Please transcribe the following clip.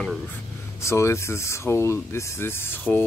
So this whole.